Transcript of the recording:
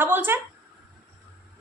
বলছেন।